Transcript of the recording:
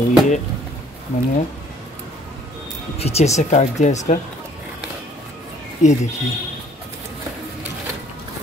ये मैंने पीछे से काट दिया इसका, ये देखिए।